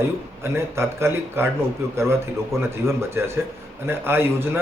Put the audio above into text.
આવ્યું અને તાત્કાલિક કાર્ડનો ઉપયોગ કરવાથી લોકોના જીવન બચ્યા છે અને આ યોજના.